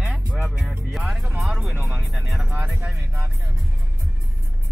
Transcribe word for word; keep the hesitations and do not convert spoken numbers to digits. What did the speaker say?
ඔයා මේ කාර් එක මාරු වෙනවා මං හිතන්නේ. අර කාර් එකයි මේ කාර් එකයි.